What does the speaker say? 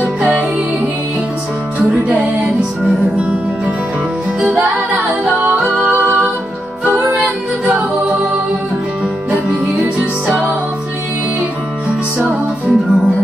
Pains toward her daddy's mill. The lad I loved for and adored, left me here to softly, softly mourn.